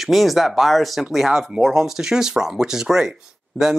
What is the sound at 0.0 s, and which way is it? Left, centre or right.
Speech, centre.